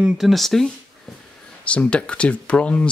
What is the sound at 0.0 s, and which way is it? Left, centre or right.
Speech, centre.